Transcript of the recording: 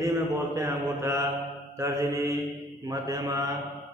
हिंदी में बोलते हैं अंगूठा, तर्जनी, मध्यमा।